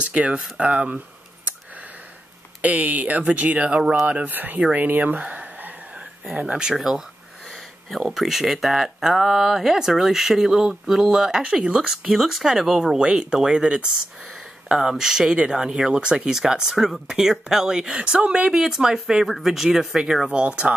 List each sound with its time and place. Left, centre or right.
0.1 s speech: right
2.8 s speech: right
4.3 s speech: right
5.9 s speech: centre
7.4 s speech: centre
11.9 s speech: centre; by 18.5 s right
18.5 s speech: centre
20.2 s speech: centre